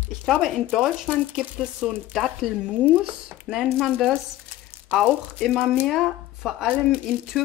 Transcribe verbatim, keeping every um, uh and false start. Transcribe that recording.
Ich glaube, in Deutschland gibt es so ein Dattelmus, nennt man das, auch immer mehr, vor allem in